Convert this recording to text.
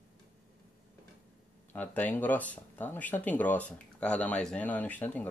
Até engrossar, tá? No instante engrossa. Por causa da maisena, no instante engrossa.